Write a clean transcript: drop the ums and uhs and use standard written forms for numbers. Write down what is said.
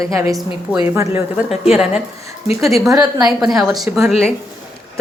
ह्यावेळेस मी पोहे भरले होते बरं का किराण्यात. मी कधी भरत नाही, पण ह्या वर्षी भरले.